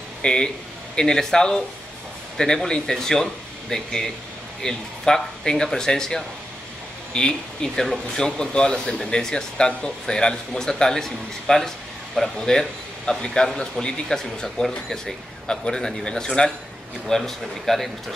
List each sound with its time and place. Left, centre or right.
0.2 s a man's voice: centre
17.1 s speech: centre